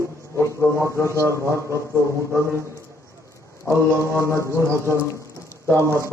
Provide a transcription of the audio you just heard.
অত্র মাদ্রাসার ভারপ্রাপ্ত মুহতামিম আল্লামা নাজমুল হাসান দামাত।